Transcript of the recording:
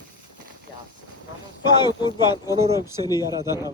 Vay kurban olurum seni yaradana.